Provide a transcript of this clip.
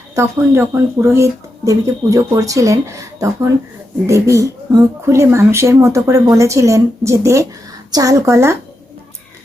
তখন যখন পুরোহিত দেবীকে পুজো করছিলেন, তখন দেবী মুখ খুলে মানুষের মতো করে বলেছিলেন যে দে চাল কলা।